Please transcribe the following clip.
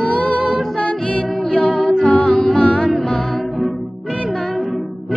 山音乐唱漫漫，呢喃。